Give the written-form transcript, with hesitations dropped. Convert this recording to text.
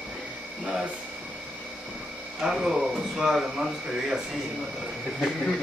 No, es algo suave, nomás lo escribí así.